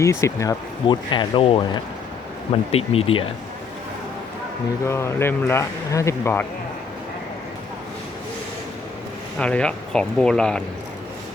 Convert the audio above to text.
20 นะครับ Wood Arrow นะฮะ มัลติมีเดีย นี่ก็เล่มละ 50 บาท อารยะของโบราณ